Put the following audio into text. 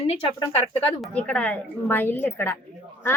చెప్పడం కరెక్ట్ కాదు. ఇక్కడ మా ఇల్లు ఇక్కడ.